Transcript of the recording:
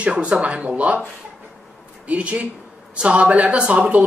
Şeyxülislam rahimehullah deyir ki, sahabələrdən sabit olub.